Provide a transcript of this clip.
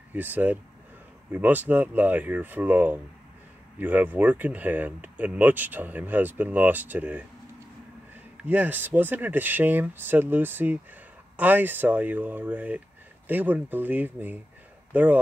He said. "We must not lie here for long. You have work in hand, and much time has been lost today." "Yes, wasn't it a shame?" said Lucy. "I saw you all right. They wouldn't believe me. They're all